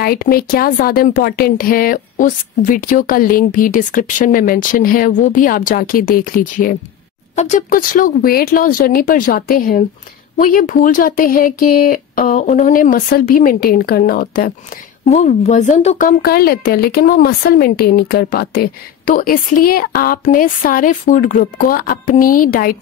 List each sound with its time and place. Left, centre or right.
0.0 s a woman's voice: left